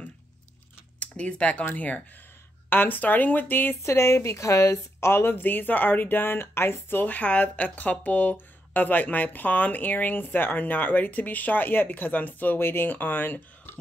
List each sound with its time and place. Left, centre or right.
0.9 s speech: left
3.8 s a woman's voice: left
5.4 s speech: left
7.1 s speech: left
12.5 s speech: left
12.9 s speech: left